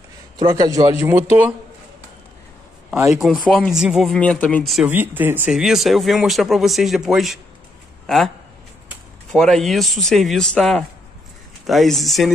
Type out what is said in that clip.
Troca de óleo de motor. Aí conforme desenvolvimento também do seu serviço, aí eu venho mostrar pra vocês depois, tá? Fora isso, o serviço tá sendo